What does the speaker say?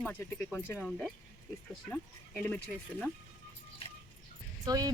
మా చెట్టుకి కొంచెమే ఉండే తీసుకొచ్చిన. ఎండుమిర్చి వేస్తున్నా. సో ఈ